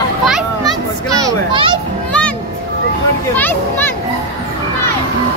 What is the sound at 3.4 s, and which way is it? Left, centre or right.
Speech, centre.